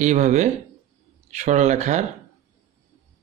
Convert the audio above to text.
এইভাবে সরলরেখার।